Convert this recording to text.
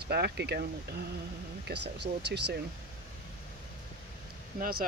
Back again. I'm like, oh, I guess that was a little too soon. And that's